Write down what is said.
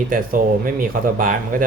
แต่ soul ไม่มี counter blast มันก็จะ